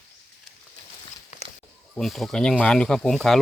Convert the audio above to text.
ฝนตกกันยังหมานอยู่ครับผมขา